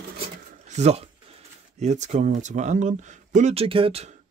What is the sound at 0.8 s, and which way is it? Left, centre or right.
Speech, right.